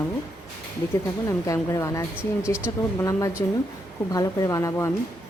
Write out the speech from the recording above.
দেখতে থাকুন আমি কেমন করে বানাচ্ছি। আমি চেষ্টা করবো বানাবার জন্য, খুব ভালো করে বানাবো আমি।